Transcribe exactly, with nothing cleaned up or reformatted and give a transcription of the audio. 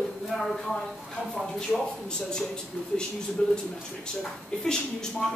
The narrow kind confines which are often associated with this usability metric. So efficient use might